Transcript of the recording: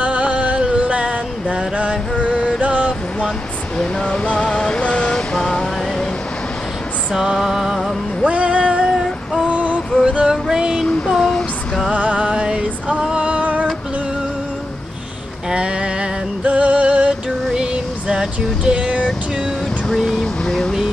A land that I heard of once in a lullaby. Somewhere over the rainbow skies are blue, and the dreams that you dare to dream really.